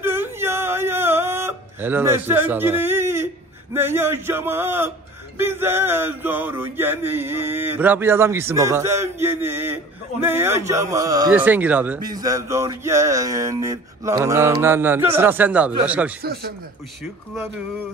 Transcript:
Dünyaya. Ne Helal olsun sana. sevgili ne yaşamak bize zor gelir. Bırak bir adam gitsin baba. Ne sevgili ne yaşamak Bir de sen gir abi. bize zor gelir. Lan lan lan lan. Sıra sende abi. Başka bir şey. Işıkları.